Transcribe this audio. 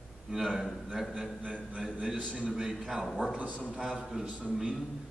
You know, they just seem to be kind of worthless sometimes because they're so mean.